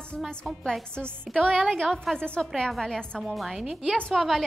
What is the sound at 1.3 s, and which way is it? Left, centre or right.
Speech, centre.